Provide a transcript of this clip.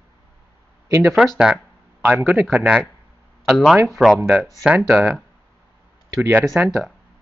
In the first step, I'm going to connect a line from the center to the other center.